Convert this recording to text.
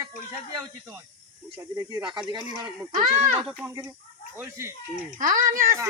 পয়সা দেওয়া উচিত তোমাকে। পয়সা দিলে কি রাখা জায়গা নেই? পয়সা দাও তো তোমাকে। বলছি। হ্যাঁ, আমি আসছি।